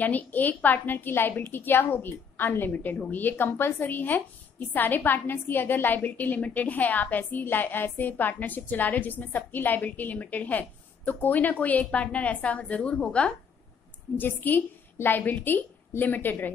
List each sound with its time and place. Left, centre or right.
0.0 s a woman's voice: left
14.1 s a woman's voice: left